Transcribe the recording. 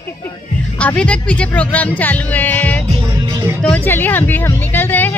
अभी तक पीछे प्रोग्राम चालू है। तो चलिए हम निकल रहे हैं।